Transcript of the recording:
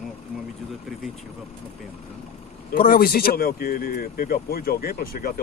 Uma medida preventiva apenas, né? Coronel, existe... Coronel, que ele teve apoio de alguém para chegar até